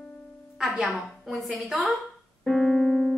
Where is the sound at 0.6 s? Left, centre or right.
Centre.